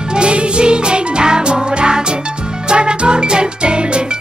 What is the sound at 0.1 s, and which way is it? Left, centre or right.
Music, right.